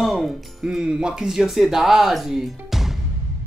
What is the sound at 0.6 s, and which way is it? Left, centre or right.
Speech, centre.